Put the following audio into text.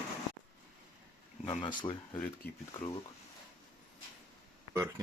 Нанесли рідкий підкрилок. Верхня.